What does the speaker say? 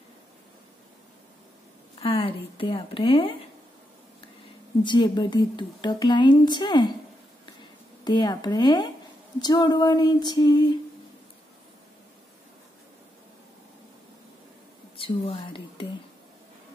આ રીતે આપણે જે બધી તૂટક લાઈન છે તે આપણે જોડવાની છે. જુઓ આ રીતે.